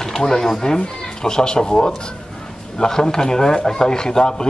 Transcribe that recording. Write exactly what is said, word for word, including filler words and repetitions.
חיכו ליהודים שלושה שבועות, לכן כנראה הייתה יחידה בריטית.